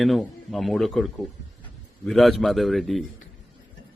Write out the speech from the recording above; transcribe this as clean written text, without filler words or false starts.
నేను మా మూడో కొడుకు విరాజ్ మాధవ్ రెడ్డి.